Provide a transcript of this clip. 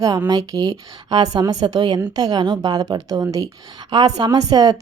అమ్మాయికి ఆ సమస్యతో ఎంతగానో బాధపడుతూ ఉంది. ఆ సమస్య.